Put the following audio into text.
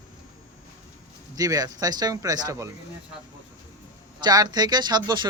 জি ভাইয়া, সাইজটা এবং প্রাইসটা বলেন। 4 থেকে 7 বছর। 4 থেকে 7 বছর।